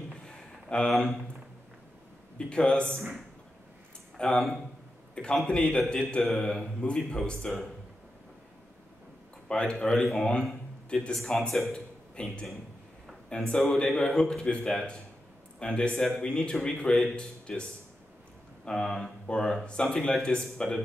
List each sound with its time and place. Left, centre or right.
0.2 s a sound: centre
0.8 s a man's voice: centre
2.3 s a man's voice: centre
4.2 s a man's voice: centre
9.5 s a man's voice: centre
11.4 s speech: centre
12.2 s a man's voice: left
16.0 s a man's voice: centre
16.3 s a man's voice: left
18.7 s a man's voice: centre